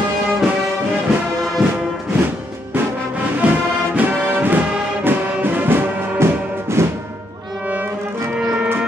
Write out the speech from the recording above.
(no speech)